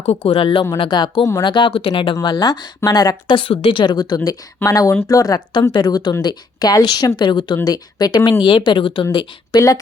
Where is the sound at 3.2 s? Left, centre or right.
Left.